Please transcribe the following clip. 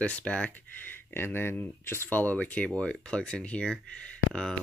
this back, and then just follow the cable. It plugs in here.